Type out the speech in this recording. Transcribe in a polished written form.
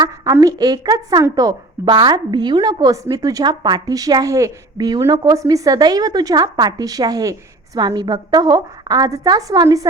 आम्ही एकच सांगतो, बाळ भिवू नकोस, मी तुझ्या पाठीशी आहे. भिवू नकोस, मी सदैव तुझ्या पाठीशी आहे. स्वामी भक्त हो, आजचा स्वामी.